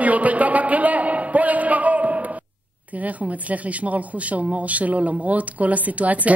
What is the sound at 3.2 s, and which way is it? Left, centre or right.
Speech, right.